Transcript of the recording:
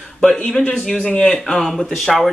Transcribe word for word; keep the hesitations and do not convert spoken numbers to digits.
But even just using it um, with the shower